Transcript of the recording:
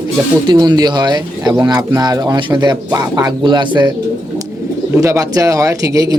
এটা প্রতিবন্ধী হয় এবং আপনার অনেক সময় পাকগুলো আছে, দুটা বাচ্চা হয় ঠিকই।